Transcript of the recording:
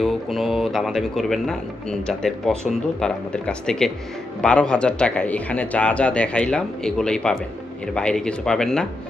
কেউ কোনো দামাদামি করবেন না, যাদের পছন্দ তারা আমাদের কাছ থেকে 12,000 টাকায় এখানে যা যা দেখাইলাম এগুলোই পাবেন, এর বাইরে কিছু পাবেন না।